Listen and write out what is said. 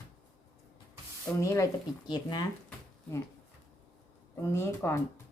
ตรงนี้เราจะปิดเกตนะ เนี่ย ตรงนี้ก่อน